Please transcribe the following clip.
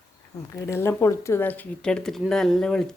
നമുക്ക് ഇതെല്ലാം പൊളിച്ചു. ഇതാ ഷീറ്റ് എടുത്തിട്ടുണ്ട്. നല്ല വെളിച്ചം.